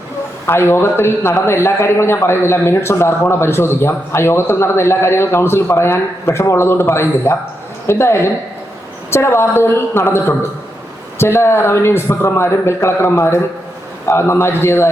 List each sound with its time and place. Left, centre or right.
0.4 s speech: left